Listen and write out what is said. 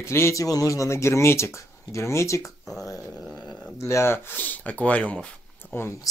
Клеить его нужно на герметик. Герметик для аквариумов. Он